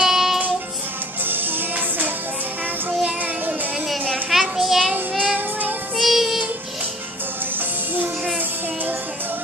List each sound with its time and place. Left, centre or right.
0.0 s music: centre
4.3 s a sound: centre
5.2 s music: right
5.9 s child singing: centre